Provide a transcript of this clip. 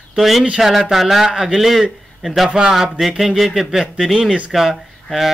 तो इंशाअल्लाह ताला अगली दफ़ा आप देखेंगे कि बेहतरीन इसका।